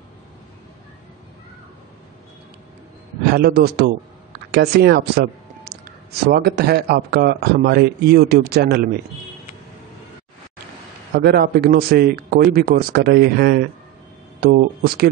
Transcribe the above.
Hello दोस्तों, कैसे हैं आप सब। स्वागत है आपका हमारे YouTube channel में। अगर आप इग्नू से कोई भी कोर्स कर रहे हैं तो उसके